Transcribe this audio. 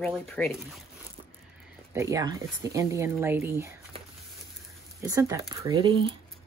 Really pretty. But yeah, it's the Indian Lady. Isn't that pretty?